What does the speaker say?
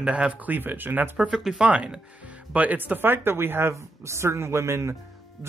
To have cleavage, and that's perfectly fine. But it's the fact that we have certain women